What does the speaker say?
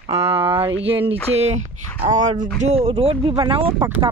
और ये नीचे और जो रोड भी बना वो पक्का।